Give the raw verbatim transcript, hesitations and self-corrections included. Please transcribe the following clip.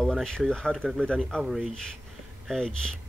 I wanna show you how to calculate an average age.